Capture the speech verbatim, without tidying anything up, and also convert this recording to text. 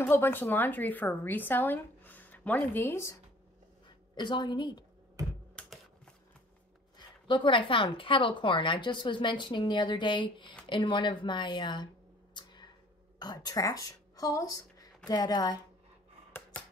A whole bunch of laundry for reselling. One of these is all you need. Look what I found, kettle corn. I just was mentioning the other day in one of my uh, uh, trash hauls that uh,